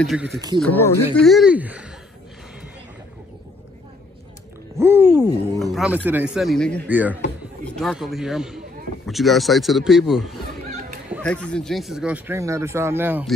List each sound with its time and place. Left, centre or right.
0.0 s speech: centre
4.7 s speech: centre
10.7 s a sound: right
11.2 s speech: centre